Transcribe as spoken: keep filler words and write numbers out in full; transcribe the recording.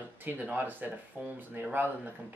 Tendonitis that it forms in there rather than the